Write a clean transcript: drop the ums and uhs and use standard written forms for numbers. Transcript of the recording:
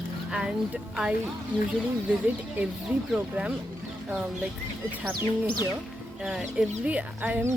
And I usually visit every program like it's happening here. I am.